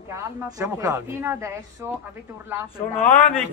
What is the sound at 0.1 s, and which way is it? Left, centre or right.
Speech, centre.